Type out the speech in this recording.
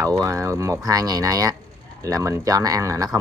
1-2 ngày nay á là mình cho nó ăn là nó không.